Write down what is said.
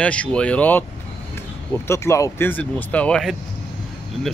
شويرات وبتطلع وبتنزل بمستوى واحد، لأن.